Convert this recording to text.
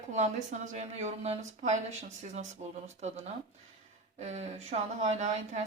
Kullandıysanız benimle yorumlarınızı paylaşın. Siz nasıl buldunuz tadını? Şu anda hala internet